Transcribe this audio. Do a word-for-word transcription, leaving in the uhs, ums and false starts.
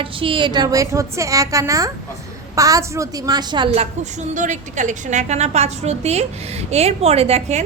এটার ওয়েট হচ্ছে এক আনা পাঁচ রতি। মাশাআল্লাহ, খুব সুন্দর একটি কালেকশন, এক আনা পাঁচ রতি। এরপরে দেখেন।